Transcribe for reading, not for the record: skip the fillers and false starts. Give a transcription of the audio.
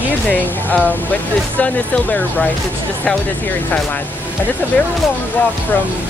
Evening, but the sun is still very bright. It's just how it is here in Thailand. And it's a very long walk from